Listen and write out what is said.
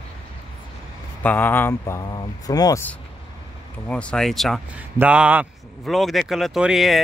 Pam, pam, frumos. Frumos aici. Da, vlog de călătorie.